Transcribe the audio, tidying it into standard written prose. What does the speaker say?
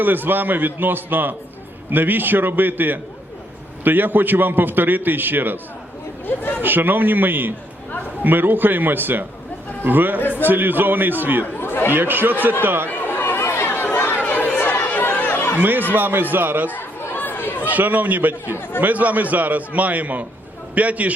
З вами відносно навіщо робити, то я хочу вам повторити ще раз. Шановні мої, ми рухаємося в цивілізований світ. Якщо це так, ми з вами зараз, шановні батьки, ми з вами зараз маємо в п'ятій